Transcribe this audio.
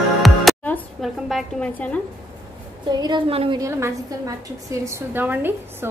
Welcome back to my channel. So ఈరోజు మన వీడియోలో magical matrix series చూద్దామండి. సో